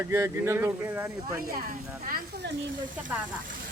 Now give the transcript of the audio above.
గిన్నెలు కానీ ఇబ్బంది అవుతుంది. ట్యాంకులో నీళ్ళు వస్తే బాగా.